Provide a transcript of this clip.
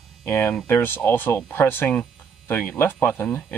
And there's also pressing the left button.